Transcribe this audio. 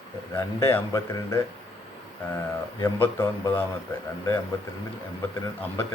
2:52 89-ാമത്തെ 2:52-ൽ 82.